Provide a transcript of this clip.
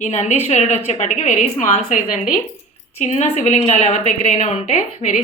ఈ నందీశ్వరుడు వచ్చేపటికి very small size అండి. చిన్న శివలింగాలు ఎవరి దగ్గరైనా ఉంటే వెరీ